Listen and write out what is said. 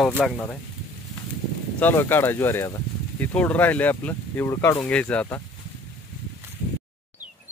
लागणार आहे. चालू आहे काढाय ज्वारी आता. ही थोडं राहिलंय आपलं, एवढं काढून घ्यायचं आता.